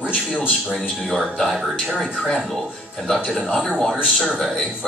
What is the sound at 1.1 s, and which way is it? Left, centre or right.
Speech, centre.